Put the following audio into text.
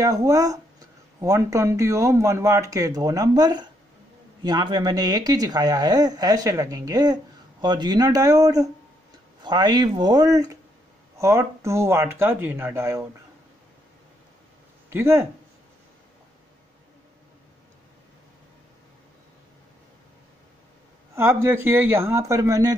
क्या हुआ, 120 ओम 1 वाट के दो नंबर, यहाँ पे मैंने एक ही दिखाया है, ऐसे लगेंगे। और Zener diode 5 volt और 2 वाट का जीनर डायोड, ठीक है। आप देखिए यहाँ पर मैंने